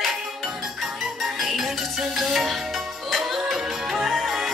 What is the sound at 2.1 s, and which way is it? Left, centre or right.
Music, centre.